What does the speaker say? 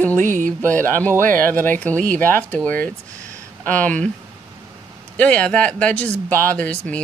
Leave, but I'm aware that I can leave afterwards. Yeah, that just bothers me.